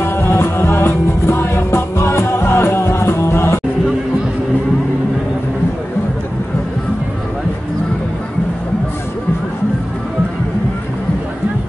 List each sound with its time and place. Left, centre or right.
0.0 s music: left